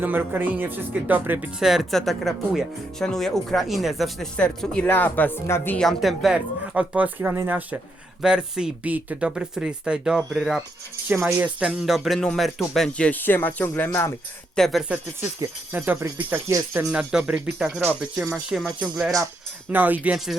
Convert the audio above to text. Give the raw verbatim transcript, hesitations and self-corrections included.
Numer Ukrainie, wszystkie dobre być serca, tak rapuję. Szanuję Ukrainę, zawsze w sercu i dla was nawijam ten wers od Polski, a nasze wersy i beat, dobry freestyle, dobry rap. Siema, jestem, dobry numer tu będzie, siema, ciągle mamy te wersety wszystkie, na dobrych bitach jestem, na dobrych bitach robię, siema, siema, ciągle rap. No i więcej.